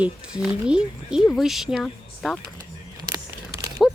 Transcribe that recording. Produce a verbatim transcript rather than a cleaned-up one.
Ківі і вишня. Так. По